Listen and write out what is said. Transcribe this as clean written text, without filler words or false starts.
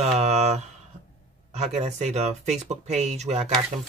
How can I say, the Facebook page where I got them